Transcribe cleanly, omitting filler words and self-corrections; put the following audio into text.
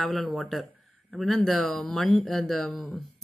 On water அப்படின்னா இந்த மண், அந்த.